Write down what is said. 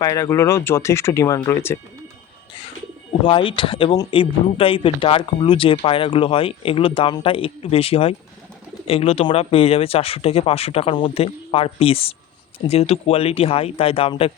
পায়রাগুলোরও যথেষ্ট ডিমান্ড রয়েছে। হোয়াইট এবং এই ব্লু টাইপের ডার্ক ব্লু যে পায়রাগুলো হয়, এগুলোর দামটা একটু বেশি হয়। এগুলো তোমরা পেয়ে যাবে 400 থেকে 500 টাকার মধ্যে পার পিস। যেহেতু কোয়ালিটি হাই, তাই দামটা।